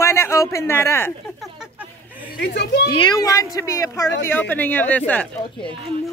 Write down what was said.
Want to open that up? It's a boy. You want to be a part of the opening of this up. Okay.